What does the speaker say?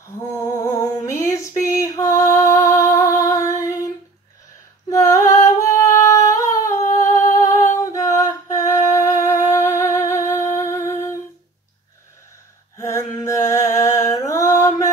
Home is behind, the world ahead, and there are